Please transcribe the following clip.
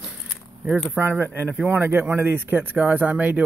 Here's the front of it, and if you want to get one of these kits, guys, I may do